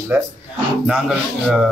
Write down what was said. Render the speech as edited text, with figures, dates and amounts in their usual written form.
நாங்கள்.